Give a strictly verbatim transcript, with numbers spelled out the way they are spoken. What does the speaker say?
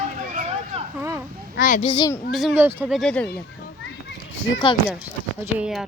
Ha. Ha, bizim bizim Göztepe'de de öyle yapıyor. Büyük abiler hocayı.